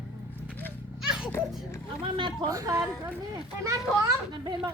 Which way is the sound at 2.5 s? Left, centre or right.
Right.